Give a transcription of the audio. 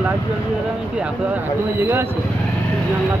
Light জ্বলছে, কি এখনো জেগে আছে? জানলা।